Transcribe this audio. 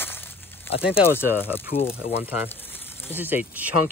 I think that was a pool at one time. This is a chunky.